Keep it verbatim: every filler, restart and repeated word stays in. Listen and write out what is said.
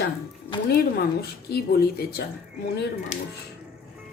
মনের মানুষ কি বলিতে চান? মনের মানুষ।